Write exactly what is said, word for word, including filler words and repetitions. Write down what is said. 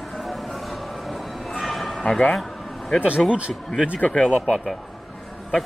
Ага, это же лучше. Гляди, какая лопата. Так.